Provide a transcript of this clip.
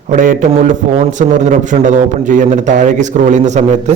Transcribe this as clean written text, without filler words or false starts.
അവിടെ ഏറ്റവും മുകളിൽ ഫോൺസ് എന്ന് പറഞ്ഞൊരു ഓപ്ഷൻ ഉണ്ട്. അത് ഓപ്പൺ ചെയ്യുക. എന്നിട്ട് താഴേക്ക് സ്ക്രോൾ ചെയ്യുന്ന സമയത്ത്